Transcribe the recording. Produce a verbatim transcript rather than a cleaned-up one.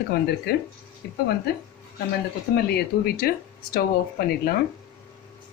வந்திருக்கு. இப்போ வந்து நம்ம இந்த கொத்தமல்லியை தூவிட்டு ஸ்டவ் ஆஃப் பண்ணிடலாம்.